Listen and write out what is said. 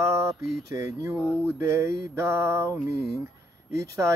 Up each a new day dawning, each time.